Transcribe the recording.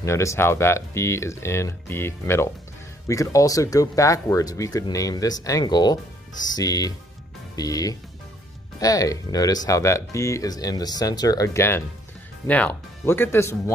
Notice how that B is in the middle. We could also go backwards. We could name this angle CBA. Notice how that B is in the center again. Now, look at this.